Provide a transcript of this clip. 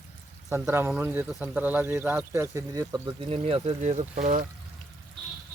संत्रा म्हणून जे तर संत्र्याला जे आज त्या सेंद्रिय पद्धतीने मी असे जे फळं.